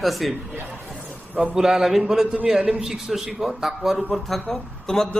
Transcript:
রব্বুল আলামিন বলে, তুমি ইলম শিখছো শিখো, তাকওয়ার উপর থাকো, তোমার।